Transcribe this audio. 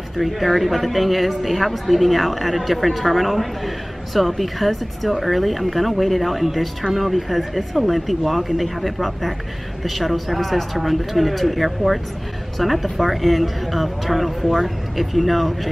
3:30, but the thing is, they have us leaving out at a different terminal. So because it's still early, I'm gonna wait it out in this terminal because it's a lengthy walk and they haven't brought back the shuttle services to run between the two airports. So I'm at the far end of Terminal 4. If you know,